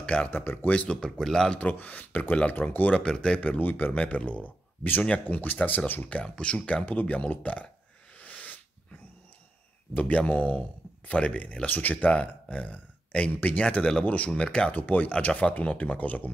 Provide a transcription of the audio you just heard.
Carta per questo, per quell'altro, per quell'altro ancora, per te, per lui, per me, per loro. Bisogna conquistarsela sul campo e sul campo dobbiamo lottare. Dobbiamo fare bene. La società è impegnata del lavoro sul mercato, poi ha già fatto un'ottima cosa con